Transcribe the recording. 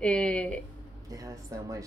It has so much.